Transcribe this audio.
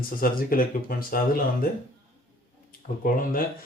Surgical equipments அதில் வந்து ஒரு குழந்தை.